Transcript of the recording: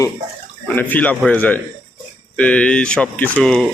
মানে fill up হয়ে যায়। তো এই সব কিছু।